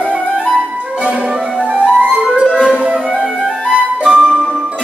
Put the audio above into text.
(no speech)